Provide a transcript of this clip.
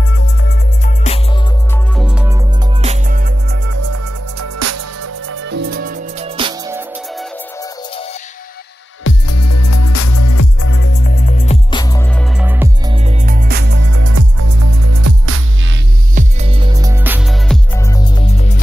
(no speech)